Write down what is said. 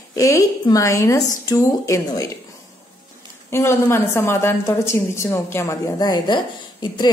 8 - 2 എന്ന് വരും. നിങ്ങളൊന്ന് മനസ്സമാധാനത്തോടെ ചിന്തിച്ചു നോക്കിയാൽ മതി. അതായത് ഇത്ര.